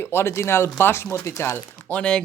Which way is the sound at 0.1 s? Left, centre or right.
Left.